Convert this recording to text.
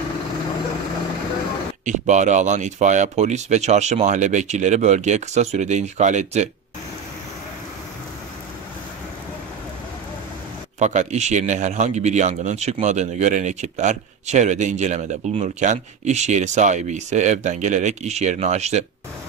İhbarı alan itfaiye, polis ve çarşı mahalle bekçileri bölgeye kısa sürede intikal etti. Fakat iş yerine herhangi bir yangının çıkmadığını gören ekipler çevrede incelemede bulunurken iş yeri sahibi ise evden gelerek iş yerini açtı.